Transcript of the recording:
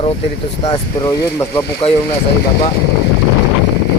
Rote dito sa taas, pero yun, mas mabuka yung nasa ibaba.